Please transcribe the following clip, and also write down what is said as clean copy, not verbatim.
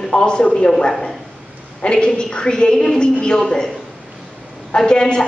Also be a weapon, and it can be creatively wielded, again, to